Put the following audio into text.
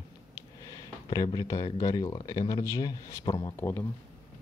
Приобретай Gorilla Energy с промокодом.